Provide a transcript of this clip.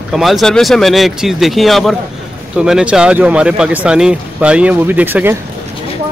कमाल सर्विस है। मैंने एक चीज़ देखी यहाँ पर, तो मैंने चाहा जो हमारे पाकिस्तानी भाई हैं वो भी देख सकें।